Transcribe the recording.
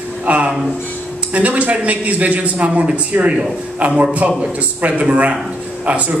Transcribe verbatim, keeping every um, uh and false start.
Um, and then we tried to make these visions somehow more material, uh, more public, to spread them around. Uh, so.